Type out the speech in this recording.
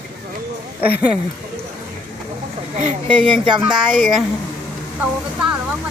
เองยังจำได้อีกอะ โตเป็นเจ้าแล้วว่า